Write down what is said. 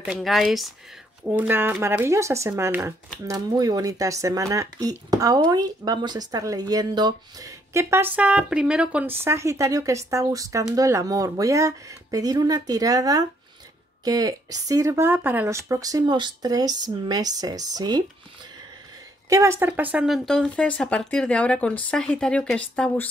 Tengáis una maravillosa semana, una muy bonita semana, y hoy vamos a estar leyendo qué pasa primero con Sagitario, que está buscando el amor. Voy a pedir una tirada que sirva para los próximos 3 meses, ¿sí? ¿Qué va a estar pasando entonces a partir de ahora con Sagitario, que está buscando?